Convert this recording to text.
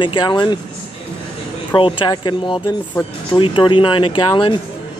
A gallon. ProTech in Malden for $3.39 a gallon.